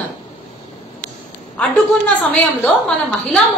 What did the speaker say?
అడ్డుకున్న సమయంలో మన మహిళా